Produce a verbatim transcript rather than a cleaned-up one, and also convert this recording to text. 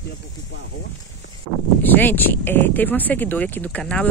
Gente, é, teve uma seguidora aqui do canal.